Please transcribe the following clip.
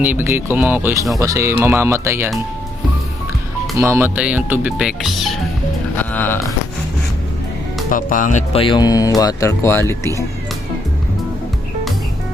Binibigay ko, mga kuys, no, kasi mamamatay yan. Mamamatay yung Tubifex. Papangit pa yung water quality.